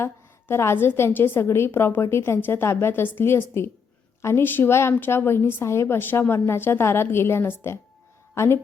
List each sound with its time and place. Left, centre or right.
0.0 s a woman's voice: left